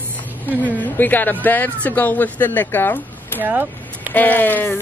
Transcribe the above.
We got a bev to go with the liquor. Yep. And